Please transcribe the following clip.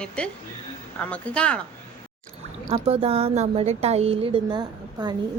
എന്നിട്ട് നമുക്ക് കാണാം. അപ്പോൾ ഇതാ നമ്മുടെ ടൈലിടുന്ന പണി.